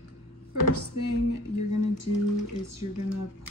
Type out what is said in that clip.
First thing you're gonna do is you're gonna